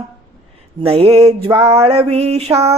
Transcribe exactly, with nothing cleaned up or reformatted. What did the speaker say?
नये ज्वाळविषा.